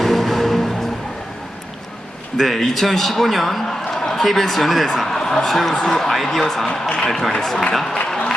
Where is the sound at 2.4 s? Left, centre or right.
Centre.